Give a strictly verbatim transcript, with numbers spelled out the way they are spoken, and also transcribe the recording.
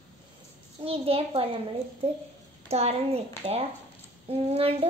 ഇനി ഇതേപോലെ നമ്മളിത് തുറന്നിട്ട് ഇങ്ങോട്ട്.